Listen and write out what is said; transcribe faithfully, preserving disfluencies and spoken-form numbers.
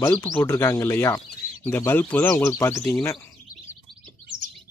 Bulb போட்டிருக்காங்க இல்லையா, இந்த பல்பு தான் உங்களுக்கு பார்த்துட்டிங்கன்னா.